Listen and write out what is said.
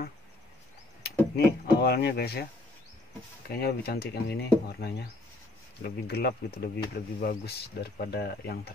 Ini awalnya guys ya. Kayaknya lebih cantik yang ini warnanya, lebih gelap gitu, lebih bagus daripada yang.